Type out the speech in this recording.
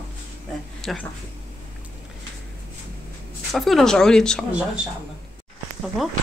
صافي. صافي ونرجعوا ليه ان شاء الله. ان شاء الله. Ça va.